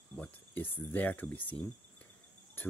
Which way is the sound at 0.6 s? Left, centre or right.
Left.